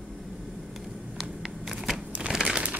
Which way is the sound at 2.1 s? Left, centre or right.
Right.